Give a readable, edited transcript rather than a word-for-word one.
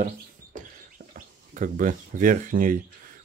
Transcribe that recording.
Как бы верхний.